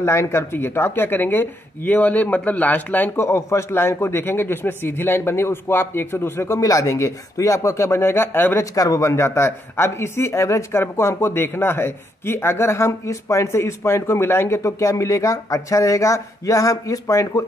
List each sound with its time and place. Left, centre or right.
0.0 s speech: left
3.2 s speech: left
8.7 s speech: left